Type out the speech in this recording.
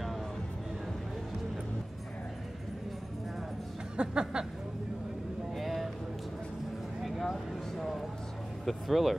And we got ourselves The Thriller.